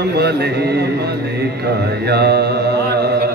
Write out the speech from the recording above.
अलैका या।